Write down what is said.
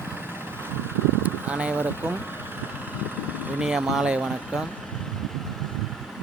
அனைவருக்கும் இனிய மாலை வணக்கம்.